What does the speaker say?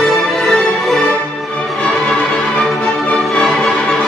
(no speech)